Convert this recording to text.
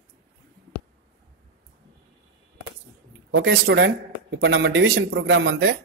okay student, இப்போ நம்ம division program வந்து